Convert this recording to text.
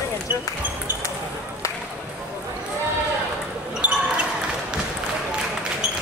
괜찮?